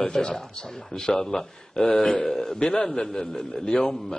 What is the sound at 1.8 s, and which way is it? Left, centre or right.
Speech, left.